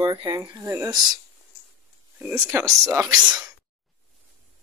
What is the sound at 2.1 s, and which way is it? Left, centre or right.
Speech, centre.